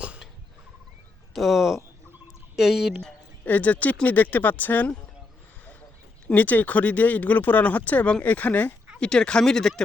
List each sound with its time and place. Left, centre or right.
0.0 s a sound: centre
1.3 s speech: centre
3.4 s speech: left
6.2 s speech: left; by 9.8 s centre